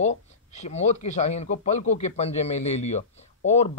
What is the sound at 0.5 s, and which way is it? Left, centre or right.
A man's voice, left.